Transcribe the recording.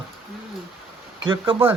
Cake का भारी.